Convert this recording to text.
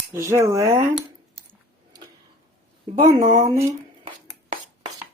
Желе, банани.